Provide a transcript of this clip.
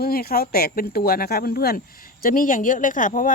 ให้เขาแตกเป็นตัวนะคะ เพื่อนๆจะมีอย่างเยอะเลยค่ะ เพราะว่า